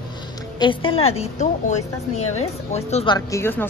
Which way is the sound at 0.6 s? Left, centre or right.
Centre.